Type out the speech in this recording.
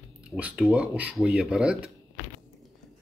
واستوى وشوية برد.